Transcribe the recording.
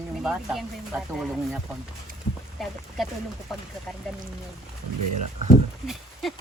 Yung bata, Binibigyan ko yung bata. Katulong niya pag Katulong ko pagkakarga ninyo. Bira.